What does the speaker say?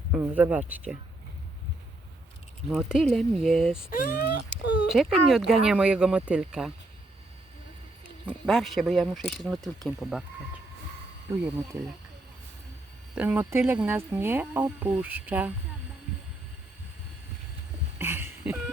Zobaczcie. Motylem jestem. Czekaj, nie odgania mojego motylka. Baw się, bo ja muszę się z motylkiem pobawkać. Tu jest motylek. Ten motylek nas nie opuszcza.